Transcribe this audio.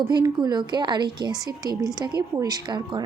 ওভেনগুলোকে আর এই গ্যাসের টেবিলটাকে পরিষ্কার করা।